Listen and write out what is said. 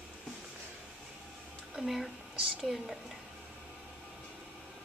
American Standard.